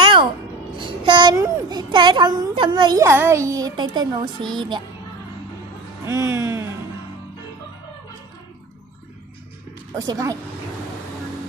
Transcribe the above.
ว เธอทำไมเฮ้ยไตเติ้ลโอซีเนี่ย โอเคไป